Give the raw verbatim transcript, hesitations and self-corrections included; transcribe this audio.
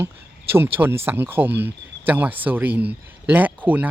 ชุมชนสังคม จังหวัดสุรินทร์และครู